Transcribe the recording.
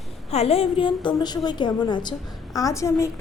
Hello everyone, তোমরা সবাই কেমন আছো? আজ আমি একটু